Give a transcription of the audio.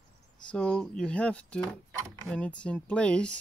So you have to, when it's in place,